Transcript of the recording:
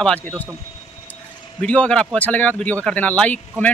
आवाज़ पे। दोस्तों वीडियो अगर आपको अच्छा लगेगा तो वीडियो को कर देना लाइक, कमेंट।